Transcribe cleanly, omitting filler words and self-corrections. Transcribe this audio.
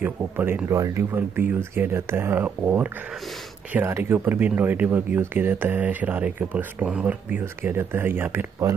के ऊपर embroidery work भी यूज़ किया जाता है और शरारे के ऊपर भी embroidery work use किया जाता है, शरारे के ऊपर स्टोन वर्क भी यूज़ किया जाता है या फिर पर्ल।